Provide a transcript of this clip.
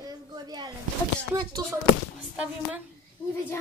W głowie, ale Chodźmy, tu sobie postawimy. Nie wiedziałam.